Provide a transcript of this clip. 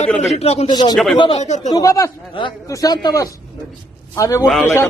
दिलं तरी. टाकून त्याच्यावर. गप आहे. तू का बस, तू शांत बस, आम्ही बोलतो. नालायका. शांत.